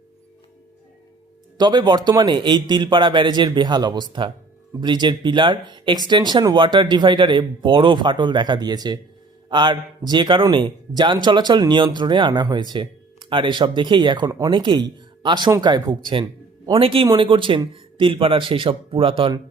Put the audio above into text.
তবে বর্তমানে এই তিলপাড়া ব্যারেজের বেহাল অবস্থা। ব্রিজের pillar, extension water ডিভাইডারে বড় ফাটল দেখা দিয়েছে, আর যে কারণে যান চলাচল নিয়ন্ত্রণে আনা হয়েছে। আর এসব দেখেই এখন অনেকেই আশঙ্কায় ভুগছেন। অনেকেই মনে করছেন তিলপাড়ার সেই সব পুরাতন